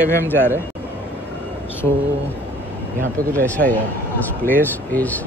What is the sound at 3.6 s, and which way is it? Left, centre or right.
Speech, right.